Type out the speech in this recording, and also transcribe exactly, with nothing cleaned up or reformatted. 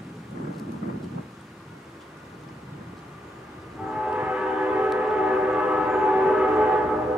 (no speech)